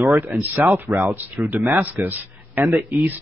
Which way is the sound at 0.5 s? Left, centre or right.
Right.